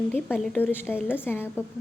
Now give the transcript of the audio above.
పల్లెటూరు స్టైల్లో శనగపప్పు.